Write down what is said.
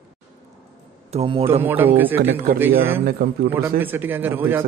तो मोडेम को कनेक्ट कर लिया हमने कंप्यूटर से। सेटिंग अगर हो जाती।